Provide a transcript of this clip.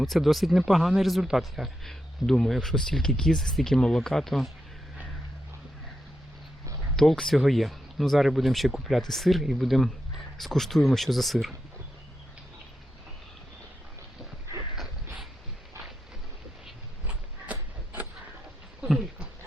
Ну, це досить непоганий результат, я думаю. Якщо стільки кіз, стільки молока, то толк з цього є. Ну, зараз будемо ще купляти сир і будемо скуштуємо, що за сир. Козулька.